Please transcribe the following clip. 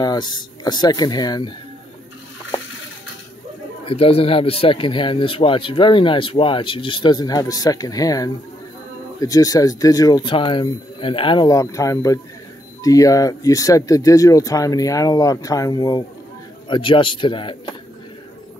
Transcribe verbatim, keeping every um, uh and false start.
Uh, a second hand. It doesn't have a second hand, this watch. Very nice watch. It just doesn't have a second hand. It just has digital time and analog time, but the uh, you set the digital time and the analog time will adjust to that.